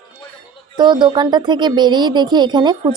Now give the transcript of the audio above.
তো দোকানটা থেকে বেরিয়ে দেখি এখানে।